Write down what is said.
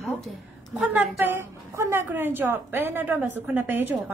ဟုတ်တယ်။ ခုနှစ်ပဲ9 gram ကျော်ပဲနဲ့တွက်မယ်ဆို9ပဲကျော်။